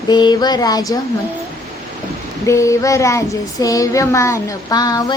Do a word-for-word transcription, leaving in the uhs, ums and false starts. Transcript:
देवराज देवराज सेव्यमान पावन.